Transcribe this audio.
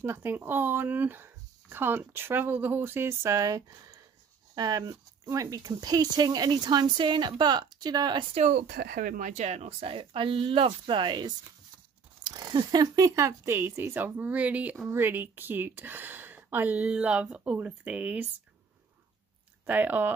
Nothing on, can't travel the horses, so won't be competing anytime soon, but you know, I still put her in my journal, so I love those. Then we have these. These are really, really cute. I love all of these. They are